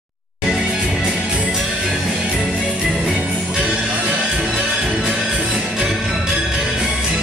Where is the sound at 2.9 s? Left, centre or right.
Centre.